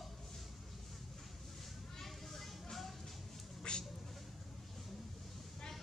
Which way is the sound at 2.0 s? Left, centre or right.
Centre.